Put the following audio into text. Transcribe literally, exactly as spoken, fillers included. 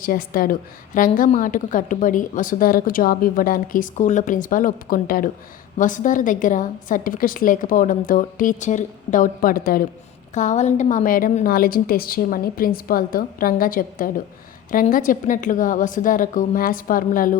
చేస్తాడు. రంగా మాటకు కట్టుబడి వసుధారకు జాబ్ ఇవ్వడానికి స్కూల్లో ప్రిన్సిపాల్ ఒప్పుకుంటాడు. వసుధార దగ్గర సర్టిఫికెట్స్ లేకపోవడంతో టీచర్ డౌట్ పడతాడు. కావాలంటే మా మేడం నాలెడ్జ్ని టెస్ట్ చేయమని ప్రిన్సిపాల్తో రంగా చెప్తాడు. రంగా చెప్పినట్లుగా వసుధారకు మ్యాథ్స్ ఫార్ములాలు.